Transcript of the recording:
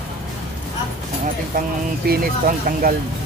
Ang ating pang finish, pang tanggal.